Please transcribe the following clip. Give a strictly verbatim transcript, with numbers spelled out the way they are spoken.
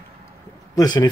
Listen, if